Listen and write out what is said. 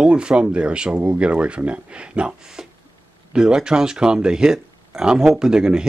Going from there, so we'll get away from that. Now, the electrons come, they hit. I'm hoping they're going to hit.